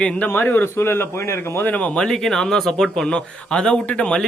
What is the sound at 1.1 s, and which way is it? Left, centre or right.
Speech, left.